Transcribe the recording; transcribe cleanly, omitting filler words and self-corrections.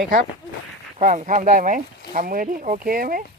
ครับ ข้ามได้ไหมทำมือดิโอเคไหม